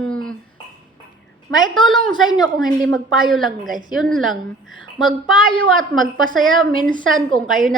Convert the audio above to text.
Maitulong sa inyo kung hindi magpayo lang, guys. Yun lang. Magpayo at magpasaya minsan kung kayo.